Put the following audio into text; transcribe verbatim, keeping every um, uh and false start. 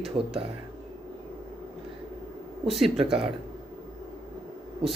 होता है। उसी प्रकार। उस।